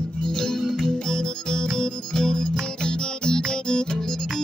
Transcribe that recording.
(no speech)